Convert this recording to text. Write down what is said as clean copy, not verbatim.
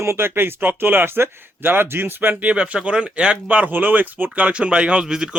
মতো একটা স্টক চলে আসছে। যারা জিন্স প্যান্ট নিয়ে ব্যবসা করেন, একবার হলেও export collection buying house visit.